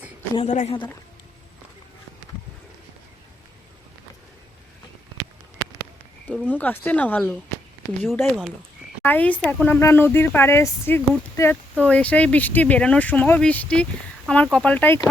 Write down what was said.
এখানে দাঁড়া, এখানে দাঁড়া। তোর মুখ আসছে না ভালো, ভিউটাই ভালো। গাইস, এখন আমরা নদীর পাড়ে এসেছি ঘুরতে। তো এসেই বৃষ্টি, বেরোনোর সময়ও বৃষ্টি, আমার কপালটাই।